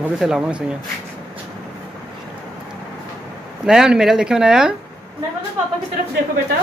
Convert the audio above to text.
हो गए, फिर लावांगे सुइयां। नया मेरे देखियो नया। मैं मतलब पापा की तरफ देखो बेटा।